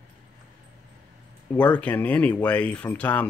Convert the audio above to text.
working anyway from time